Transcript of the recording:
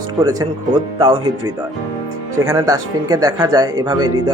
করেছেন খোদ তাওহিদ হৃদয়। সেখানে তাসফিনকে দেখা যায় এভাবে হৃদয়।